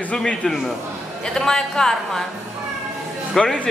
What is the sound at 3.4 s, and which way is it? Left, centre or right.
Speech, centre.